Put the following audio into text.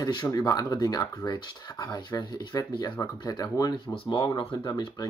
Hätte ich schon über andere Dinge abgeraged. Aber ich werd mich erstmal komplett erholen. Ich muss morgen noch hinter mich bringen.